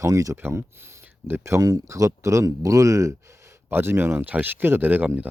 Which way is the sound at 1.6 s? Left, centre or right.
Right.